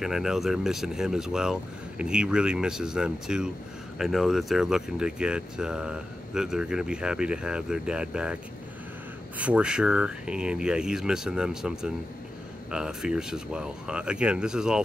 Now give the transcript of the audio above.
And I know they're missing him as well, and he really misses them too. I know that they're looking to get, that they're going to be happy to have their dad back for sure. And yeah, he's missing them something fierce as well. Again, this is all